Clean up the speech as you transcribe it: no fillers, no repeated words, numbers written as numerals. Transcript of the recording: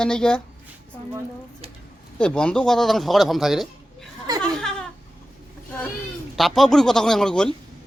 নাকি এই বন্ধ কথা তখন সকালে ফার্ম থাকে রে। টাপ্পা করে কথা কোন আমার গোল।